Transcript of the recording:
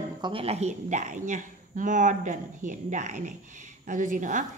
Có nghĩa là hiện đại nha. Modern, hiện đại này. À, rồi gì nữa?